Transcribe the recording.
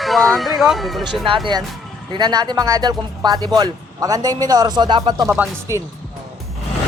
200 oh. Revolution natin. Tingnan natin mga idol kung compatible. Maganda yung minor, so dapat to mabangis din.